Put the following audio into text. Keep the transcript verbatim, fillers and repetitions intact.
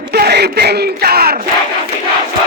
দুই তিন চার।